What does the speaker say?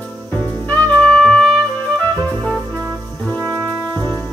(no speech)